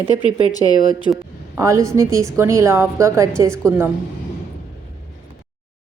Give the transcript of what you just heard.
అయితే ప్రిపేర్ చేయవచ్చు. ఆలూస్ని తీసుకొని ఇలా హాఫ్గా కట్ చేసుకుందాం.